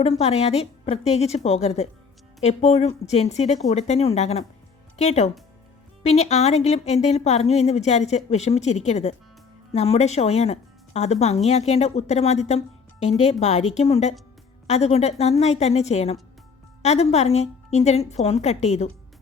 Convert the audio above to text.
പറയാതെ പ്രത്യേകിച്ച് പോകരുത്. എപ്പോഴും ജെൻസിയുടെ കൂടെ തന്നെ ഉണ്ടാകണം കേട്ടോ. പിന്നെ ആരെങ്കിലും എന്തെങ്കിലും പറഞ്ഞു എന്ന് വിചാരിച്ച് വിഷമിച്ചിരിക്കരുത്. നമ്മുടെ ഷോയാണ്, അത് ഭംഗിയാക്കേണ്ട ഉത്തരവാദിത്തം എന്റെ ഭാര്യയ്ക്കുമുണ്ട്. അതുകൊണ്ട് നന്നായി തന്നെ ചെയ്യണം. അതും പറഞ്ഞ് ഇന്ദ്രൻ ഫോൺ കട്ട് ചെയ്തു.